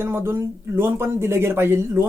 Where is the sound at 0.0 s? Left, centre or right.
Right.